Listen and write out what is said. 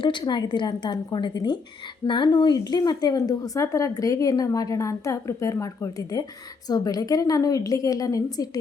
ಎಲ್ಲರೂ ಚೆನ್ನಾಗಿದ್ದೀರಾ ಅಂತ ಅಂದ್ಕೊಂಡಿದ್ದೀನಿ. ನಾನು ಇಡ್ಲಿ ಮತ್ತು ಒಂದು ಹೊಸ ಥರ ಗ್ರೇವಿಯನ್ನು ಮಾಡೋಣ ಅಂತ ಪ್ರಿಪೇರ್ ಮಾಡ್ಕೊಳ್ತಿದ್ದೆ. ಸೊ ಬೆಳಗ್ಗೆ ನಾನು ಇಡ್ಲಿಗೆ ಎಲ್ಲ ನೆನೆಸಿಟ್ಟಿದ್ದೆ.